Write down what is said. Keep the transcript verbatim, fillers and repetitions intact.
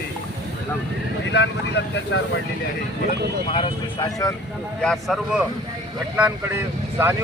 महिलांवरील अत्याचार वाढलेले आहे, परंतु महाराष्ट्र शासन या सर्व घटनांकडे जाणीव.